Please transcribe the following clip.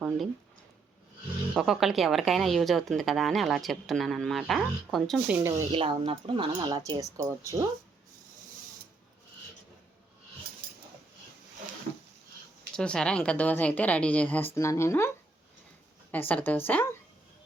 ఒక్కొక్కరికి ఎవరికైనా యూజ్ అవుతుంది కదా అని అలా చెప్తున్నాను అనమాట. కొంచెం పిండి ఇలా ఉన్నప్పుడు మనం అలా చేసుకోవచ్చు. చూసారా, ఇంకా దోశ అయితే రెడీ చేసేస్తున్నాను నేను, పెసర దోశ.